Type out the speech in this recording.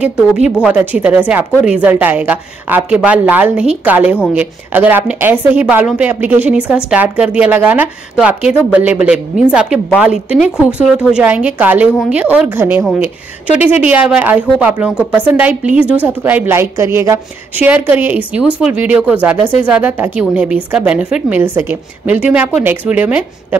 तो भी बहुत अच्छी तरह से आपको रिजल्ट आएगा। आपके बाल लाल नहीं काले होंगे। अगर आपने ऐसे ही बालों पे एप्लीकेशन इसका स्टार्ट कर दिया लगाना तो आपके तो बल्ले बल्ले, मीन्स आपके बाल इतने खूबसूरत हो जाएंगे, काले होंगे और घने होंगे। छोटी सी DIY I hope आप लोगों को पसंद आई। Please do subscribe, like करिएगा, शेयर करिए इस यूजफुल वीडियो को ज़्यादा से ज़्यादा, ताकि उन्हें भी इसका बेनिफिट मिल सके। मिलती हूँ मैं आपको नेक्स्ट वीडियो में। तब।